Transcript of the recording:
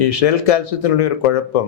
ഈ ഷെൽ കാൽസ്യത്തിനുള്ള ഒരു കുഴപ്പം,